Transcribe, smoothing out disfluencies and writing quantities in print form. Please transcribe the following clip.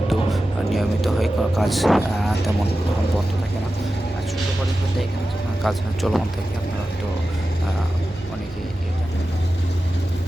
নিয়মিত হয়, কোনো কাজ তেমন বন্ধ থাকে না। আর শুক্রবারে কিন্তু এখানে কাজ চলমান থাকে, আপনারা হয়তো অনেকে জানেন না।